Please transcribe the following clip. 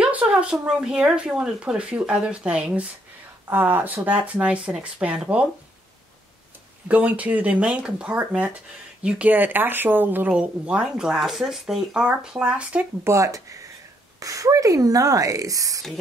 You also have some room here if you wanted to put a few other things. So that's nice and expandable. Going to the main compartment, you get actual little wine glasses. They are plastic, but pretty nice. You